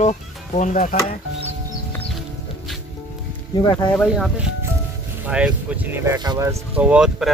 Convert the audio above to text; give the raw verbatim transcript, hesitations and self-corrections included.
कौन बैठा है, क्यों बैठा है भाई यहाँ पे? भाई कुछ नहीं बैठा, बस बहुत।